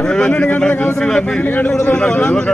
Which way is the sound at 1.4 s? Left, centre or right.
Left.